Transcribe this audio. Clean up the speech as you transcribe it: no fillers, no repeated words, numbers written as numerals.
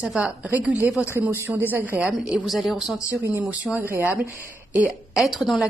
Ça va réguler votre émotion désagréable et vous allez ressentir une émotion agréable et être dans la.